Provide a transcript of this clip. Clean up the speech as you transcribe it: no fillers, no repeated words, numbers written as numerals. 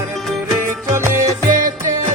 দূরে চলে যেতে।